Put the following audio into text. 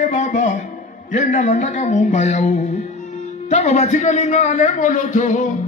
Baba ye nde alandaka momba yao ntango batikali nga ale moloto.